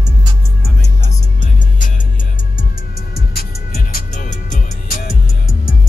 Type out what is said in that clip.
I make lots of money, yeah, yeah. And I throw it, yeah, yeah.